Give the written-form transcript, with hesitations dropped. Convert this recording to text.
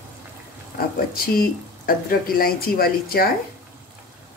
आप अच्छी अदरक इलायची वाली चाय।